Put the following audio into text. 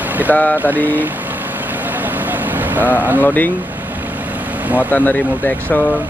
Kita tadi unloading muatan dari multi axle.